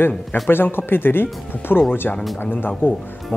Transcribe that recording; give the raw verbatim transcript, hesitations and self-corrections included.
약배전 커피들이 부풀어 오르지 않는다고.